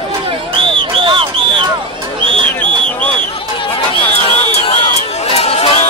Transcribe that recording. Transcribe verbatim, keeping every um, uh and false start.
Señores, por favor, abran paso. Abran paso.